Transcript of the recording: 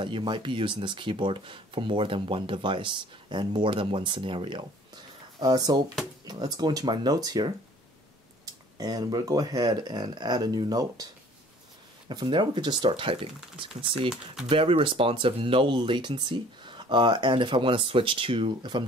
You might be using this keyboard for more than one device and more than one scenario. So let's go into my notes here, and we'll go ahead and add a new note. And from there, we could just start typing. As you can see, very responsive, no latency. And if I want to switch to, if I'm